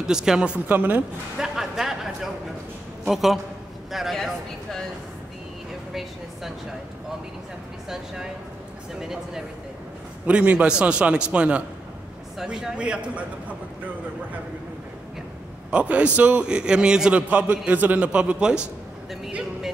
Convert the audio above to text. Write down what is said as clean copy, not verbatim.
This camera from coming in? That I don't know. Okay. Yes, That I don't. because the information is sunshined. All meetings have to be sunshined, the minutes and everything. What do you mean by sunshine? Explain that. Sunshine? We have to let the public know that we're having a meeting. Yeah. Okay, so, I mean, is it in the public place? The meeting minutes.